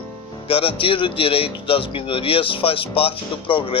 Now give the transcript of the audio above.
Garantir o direito das minorias faz parte do progresso.